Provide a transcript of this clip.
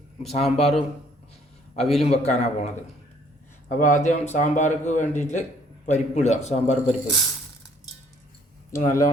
സാമ്പാറും അവിയലും വെക്കാനാണ് പോണത്. അപ്പോൾ ആദ്യം സാമ്പാർക്ക് വേണ്ടിയിട്ട് പരിപ്പിടുക. സാമ്പാർ പരിപ്പ് ഇത് നല്ല.